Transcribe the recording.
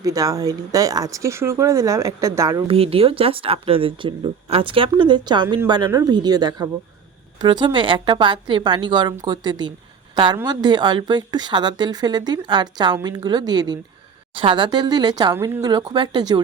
দেওয়া হয়নি, তাই আজকে শুরু করে দিলাম একটা দারুণ ভিডিও জাস্ট আপনাদের জন্য। আজকে আপনাদের চাউমিন বানানোর ভিডিও দেখাবো। প্রথমে একটা পাত্রে পানি গরম করতে দিন, তার মধ্যে অল্প একটু সাদা তেল ফেলে দিন আর চাউমিনগুলো দিয়ে দিন। সাদা তেল দিলে চাউমিনগুলো খুব একটা।